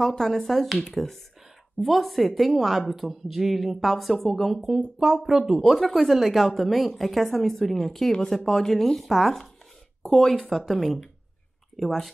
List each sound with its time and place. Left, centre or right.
0.1 s a woman's voice: centre
4.9 s speech: centre
5.6 s a woman's voice: centre
10.5 s a woman's voice: centre